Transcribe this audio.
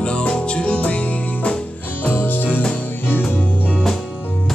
Long to be close to you.